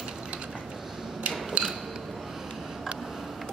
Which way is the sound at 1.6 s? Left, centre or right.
Right.